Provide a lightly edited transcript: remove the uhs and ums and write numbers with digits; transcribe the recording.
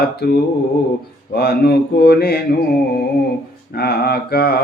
వనుకొనెను. నాకా.